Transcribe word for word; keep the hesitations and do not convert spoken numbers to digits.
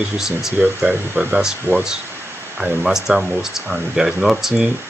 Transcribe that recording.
Use interior tile because that's what I master most, and there is nothing.